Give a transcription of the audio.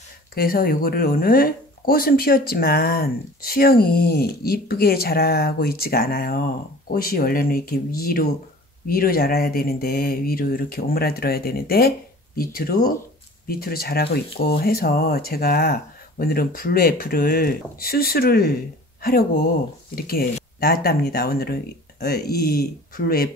그래서 요거를 오늘 꽃은 피었지만 수형이 이쁘게 자라고 있지가 않아요. 꽃이 원래는 이렇게 위로 자라야 되는데, 위로 이렇게 오므라들어야 되는데 밑으로 자라고 있고 해서 제가 오늘은 블루 애플을 수술을 하려고 이렇게 나왔답니다. 오늘은 이 블루